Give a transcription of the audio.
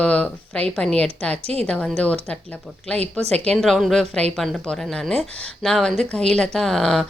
Fry பண்ணி எடுத்தாச்சு. இதை வந்து ஒரு தட்டில் போட்டுக்கலாம். இப்போ second round fry பண்ண போகிறேன் நான். வந்து கையில் தான்.